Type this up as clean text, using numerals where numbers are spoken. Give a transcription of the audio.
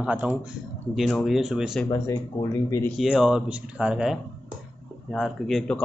खाता हूँ, दिन हो गई है सुबह से, बस एक cold drink P रखी है और बिस्किट खा रखा है यार, क्योंकि एक तो।